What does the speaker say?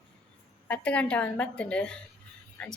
10 ಗಂಟೆ ಒಂದು ಬತ್ತುಂಡು. ಅಂಚ.